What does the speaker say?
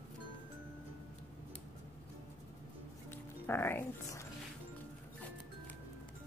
All right.